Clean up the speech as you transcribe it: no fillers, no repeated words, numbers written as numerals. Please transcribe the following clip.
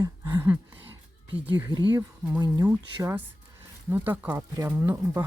Підігрів, меню, час. Ну така прям, ну,